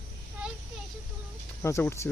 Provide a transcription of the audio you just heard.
আচ্ছা, উঠছি।